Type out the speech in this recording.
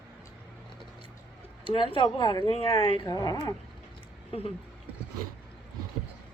งานเช้าผู้ข้าก็ง่ายๆ ค่ะ